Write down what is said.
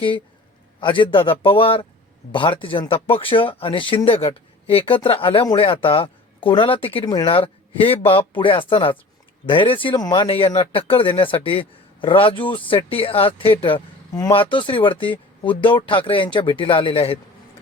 की अजितदादा पवार, भारतीय जनता पक्ष आणि शिंदे गट एकत्र आल्यामुळे आता कोणाला तिकीट मिळणार हे बाब पुढे असतानाच धैर्यशील माने यांना टक्कर देण्यासाठी राजू शेट्टी आज थेट मातोश्रीवरती उद्धव ठाकरे यांच्या भेटीला आलेले आहेत.